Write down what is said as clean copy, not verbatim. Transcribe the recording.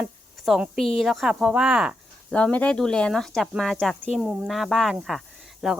2 ปีแล้วค่ะ เพราะว่าเราไม่ได้ดูแลเนาะจับมาจากที่มุมหน้าบ้านค่ะเรา